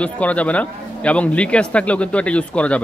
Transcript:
Use করা যাবে না এবং লিকেজ থাকলেও কিন্তু এটা ইউজ করা যাবে।